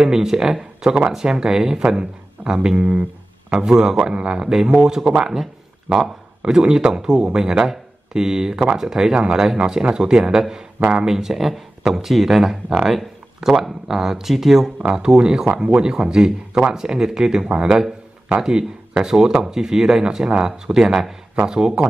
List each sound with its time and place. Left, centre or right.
0.0 s speech: centre
2.8 s a sound: right
3.5 s speech: centre
14.8 s speech: centre